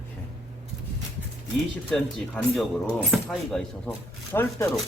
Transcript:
이렇게 20cm 간격으로 차이가 있어서 절대로.